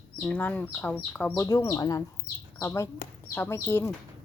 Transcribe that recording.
นั่นเขาบ่ยุ่งอันนั้น เขาไม่กิน